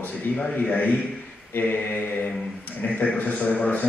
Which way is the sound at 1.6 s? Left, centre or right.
Left.